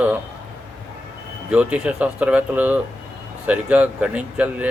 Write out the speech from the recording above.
జ్యోతిష శాస్త్రవేత్తలు సరిగా గణించలే.